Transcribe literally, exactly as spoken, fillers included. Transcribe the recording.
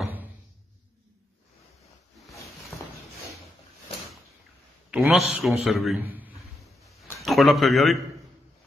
ტუნას კონსერვი. ყველაფერი არის.